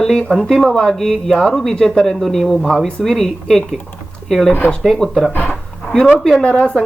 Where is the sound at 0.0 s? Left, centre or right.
Centre.